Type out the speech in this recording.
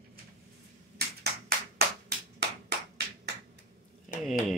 Hey.